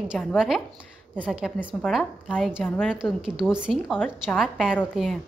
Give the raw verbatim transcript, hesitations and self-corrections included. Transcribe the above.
एक जानवर है, जैसा कि आपने इसमें पढ़ा, गाय एक जानवर है तो उनकी दो सींग और चार पैर होते हैं।